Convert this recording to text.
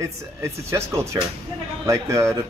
It's a chess culture. Like the